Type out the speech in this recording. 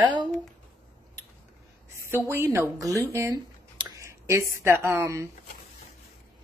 Soy, no gluten. It's the